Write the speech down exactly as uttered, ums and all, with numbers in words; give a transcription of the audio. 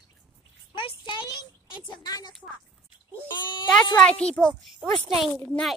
We're staying until nine o'clock. That's right, people. We're staying the night.